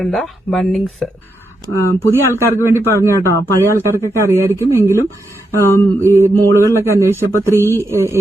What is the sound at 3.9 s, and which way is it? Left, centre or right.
Speech, centre.